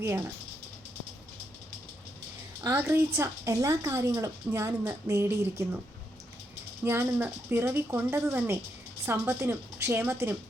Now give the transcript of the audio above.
ആഗ്രഹിച്ച എല്ലാ കാര്യങ്ങളും ഞാനിന്ന് നേടിയിരിക്കുന്നു. ഞാനിന്ന് പിറവി കൊണ്ടത് തന്നെ സമ്പത്തിനും ക്ഷേമത്തിനും.